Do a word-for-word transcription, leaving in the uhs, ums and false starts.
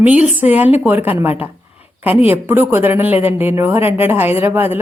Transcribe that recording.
Meals చేయాలని కోరిక అనమాట. కానీ ఎప్పుడూ కుదరడం లేదండి. నృహర్ అంటాడు హైదరాబాద్లో.